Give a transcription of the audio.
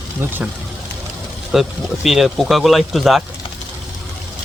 বুঝছেন? তো পোকাগুলো একটু যাক।